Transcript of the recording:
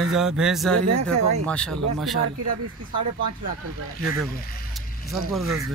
भैंस जा रही है, देखो माशाल्लाह माशाल्लाह। मार्केट अभी इसकी 5.5 लाख रुपए। ये देखो जबरदस्त।